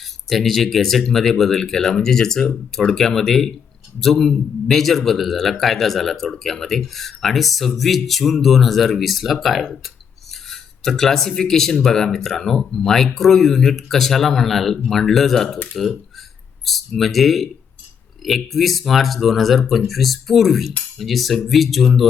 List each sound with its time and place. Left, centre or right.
0.0 s speech: centre